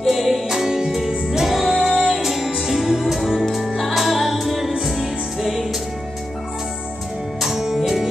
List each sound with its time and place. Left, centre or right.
0.0 s music: centre
0.7 s music: centre
7.4 s music: centre